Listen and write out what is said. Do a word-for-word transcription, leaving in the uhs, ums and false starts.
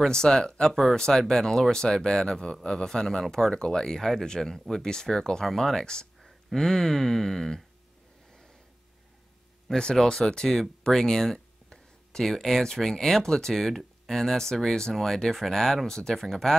And si- upper sideband and lower sideband of a, of a fundamental particle, that is hydrogen, would be spherical harmonics. Hmm. This would also, too, bring in to answering amplitude, and that's the reason why different atoms with different capacities.